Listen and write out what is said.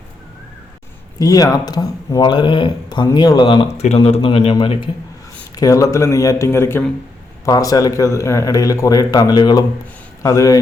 ഈ യാത്ര വളരെ ഭംഗിയുള്ളതാണ് തിരുവനന്തപുരത്ത് നിന്ന് കന്യാകുമാരിക്ക്. കേരളത്തിലെ നെയ്യാറ്റിൻകരയ്ക്കും പാറശാലയ്ക്കും ഇടയിൽ കുറേ ടണലുകളും അത്.